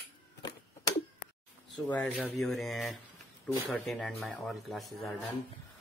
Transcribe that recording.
So guys, अभी हो रहे हैं 2:13 and my all classes are done.